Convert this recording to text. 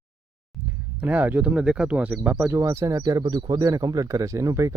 અને હા, જો તમને દેખાતું હશે કે બાપા જો છે ને અત્યારે બધું ખોદે અને કમ્પ્લીટ કરે છે, એનું ભાઈ.